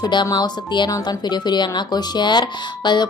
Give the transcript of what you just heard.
Sudah mau setia nonton video-video yang aku share. Walaupun